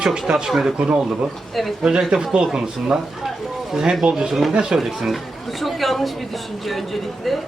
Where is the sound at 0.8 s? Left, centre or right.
Right.